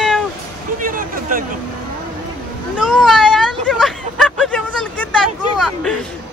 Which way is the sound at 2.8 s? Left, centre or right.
Centre.